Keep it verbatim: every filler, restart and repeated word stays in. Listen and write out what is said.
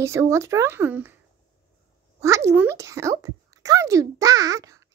So what's wrong? What? You want me to help? I can't do that.